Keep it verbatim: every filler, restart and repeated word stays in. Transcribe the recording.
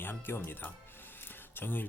함께 옵니다. 정유일.